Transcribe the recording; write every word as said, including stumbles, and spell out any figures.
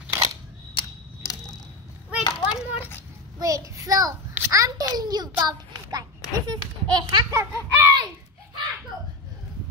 Wait, one more. Wait, so I'm telling you about, guys, this is a hacker. Hey! Hacker!